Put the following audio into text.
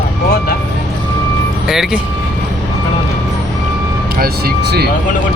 ఏడికి? అది 6.